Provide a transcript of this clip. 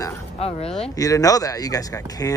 Oh, really? You didn't know that. You guys got